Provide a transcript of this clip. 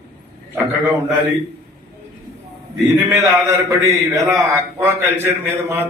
చక్కగా ఉండాలి. దీని మీద ఆధారపడి ఈవేళ ఆక్వాకల్చర్ మీద మాత్రం.